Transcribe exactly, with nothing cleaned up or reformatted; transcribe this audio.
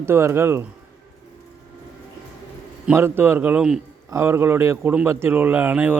மருத்துவர்கள் மருத்துவர்களும் அவர்களுடைய குடும்பத்தில் உள்ள அனைவரும்.